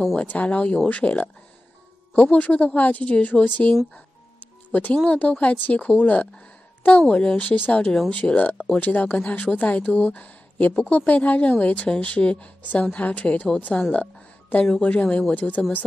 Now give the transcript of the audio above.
从我家捞油水了。婆婆说的话句句戳心，我听了都快气哭了，但我仍是笑着容许了。我知道跟她说再多，也不过被她认为成是向她垂头算了。但如果认为我就这么算。